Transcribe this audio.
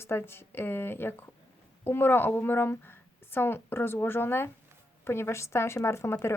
Zostać, jak umrą, obumrą, są rozłożone, ponieważ stają się martwą materią.